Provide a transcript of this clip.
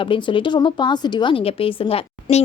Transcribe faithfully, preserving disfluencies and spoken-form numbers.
அப்படின்னு சொல்லிட்டு ரொம்ப பாசிட்டிவாக நீங்கள் பேசுங்க. நீங்கள்.